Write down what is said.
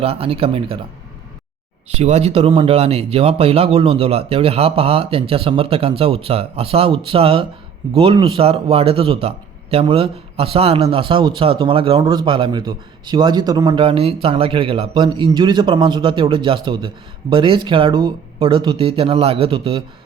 आणि कमेंट करा. शिवाजी तरुण मंडळाने जेव्हा पहिला गोल नोंदवला, त्यावेळी हा पहा त्यांच्या समर्थकांचा उत्साह. असा उत्साह गोलनुसार वाढतच होता. त्यामुळं असा आनंद, असा उत्साह तुम्हाला ग्राउंडवरच पाहायला मिळतो. शिवाजी तरुण मंडळाने चांगला खेळ केला, पण इंजुरीचं प्रमाणसुद्धा तेवढंच जास्त होतं. बरेच खेळाडू पडत होते, त्यांना लागत होतं.